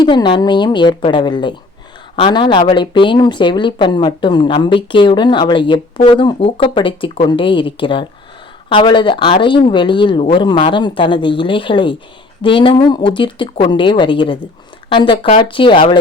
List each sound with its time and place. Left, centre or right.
0.0 s speech: centre